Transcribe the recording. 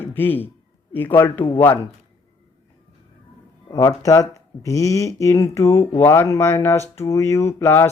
V equal to one, অর্থাৎ v into one minus two u plus.